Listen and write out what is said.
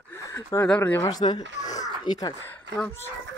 No dobra, nieważne. I tak, dobrze.